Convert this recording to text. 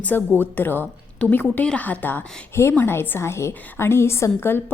गोत्र, तुम्ही कुठे राहता हे म्हणायचं आहे आणि संकल्प.